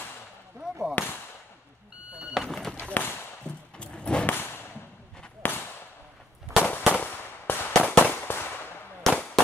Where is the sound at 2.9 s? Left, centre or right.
Left.